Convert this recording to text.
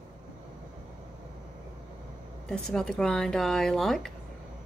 That's about the grind I like.